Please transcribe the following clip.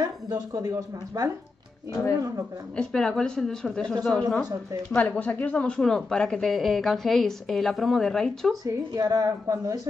Dos códigos más, ¿vale? Y uno nos lo quedamos. Espera, ¿cuál es el del sorteo? Esos dos, ¿no? Sorteo. Vale, pues aquí os damos uno para que te canjeéis la promo de Raichu. Sí, y ahora cuando eso.